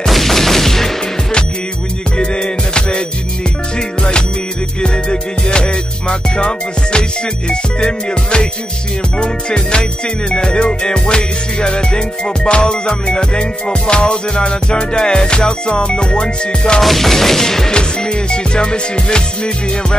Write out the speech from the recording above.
Freaky, freaky, when you get in the bed, you need G like me to get it, to get your head. My conversation is stimulating. She in room 1019 in the Hilton waiting. She got a thing for balls, I mean a thing for balls. And I done turned her ass out, so I'm the one she called. She kiss me and she tell me she miss me being